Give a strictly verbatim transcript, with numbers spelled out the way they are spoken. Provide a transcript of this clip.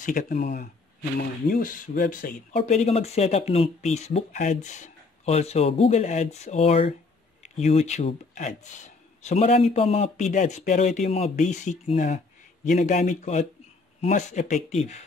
Sikat na mga ng mga news website. Or pwede ka mag-set up ng Facebook ads, also Google ads, or YouTube ads. So marami pa mga paid ads, pero ito yung mga basic na ginagamit ko at mas effective.